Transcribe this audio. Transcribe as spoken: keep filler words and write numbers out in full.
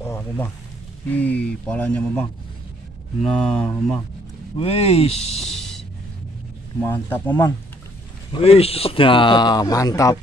Oh, Mamang. Ih, palanya Mamang. Nah, Mamang. Wih. Mantap, Mamang. Wih, nah, mantap.